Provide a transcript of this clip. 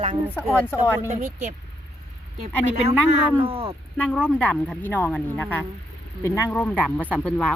สะออนสะออนนี่ มีเก็บ อันนี้เป็นนางรม นางรมดำค่ะพี่น้องอันนี้นะคะ เป็นนางรมดำว่าซั่นเพิ่นว่า